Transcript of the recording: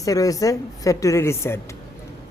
রয়েছে factory reset.